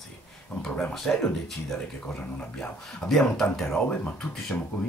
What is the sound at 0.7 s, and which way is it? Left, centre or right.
Speech, centre.